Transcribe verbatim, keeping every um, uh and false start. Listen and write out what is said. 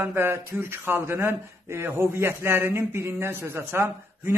Və Türk xalqının e, hüviyyətlərinin birindən söz açam.